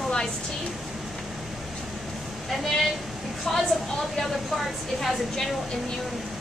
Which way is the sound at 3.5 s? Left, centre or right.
Centre.